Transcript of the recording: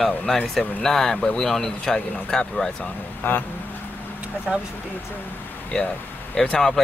No, 97.9, but we don't need to try to get no copyrights on here, huh? Mm-mm. That's how I wish we did too. Yeah. Every time I play.